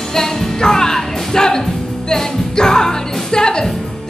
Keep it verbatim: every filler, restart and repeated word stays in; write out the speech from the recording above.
Thank God it's seven. Thank God it's seven.